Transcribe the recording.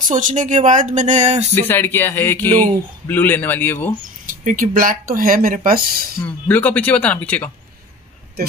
सोचने के बाद मैंने डिसाइड किया है कि ब्लू लेने वाली है वो, क्योंकि ब्लैक तो है मेरे पास। ब्लू का पीछे बताना, पीछे का।